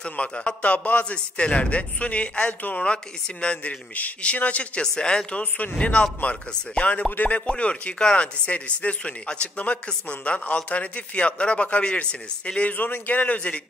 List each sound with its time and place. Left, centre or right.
0.0 s speech: left
4.8 s speech: centre
8.0 s speech: centre
8.5 s speech: left
12.6 s a man's voice: left